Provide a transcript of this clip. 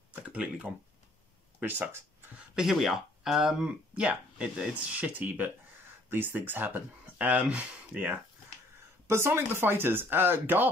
They're completely gone, which sucks. But here we are. Yeah, it's shitty, but these things happen. Yeah. But Sonic the Fighters, garbage.